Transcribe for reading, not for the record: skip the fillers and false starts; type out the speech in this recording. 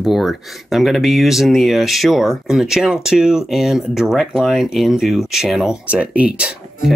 Board. I'm going to be using the Shure in the channel 2 and direct line into channel at 8.